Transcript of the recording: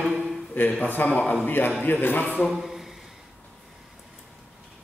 Pasamos al día 10 de marzo.